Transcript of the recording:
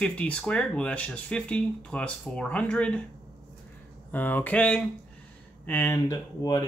50 squared, well, that's just 50 plus 400. Okay, and what